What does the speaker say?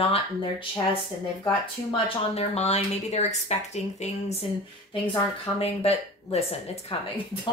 Knot in their chest and they've got too much on their mind. Maybe they're expecting things and things aren't coming, but listen, it's coming.